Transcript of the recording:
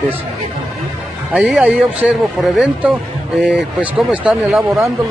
Ahí observo por evento, pues cómo están elaborando.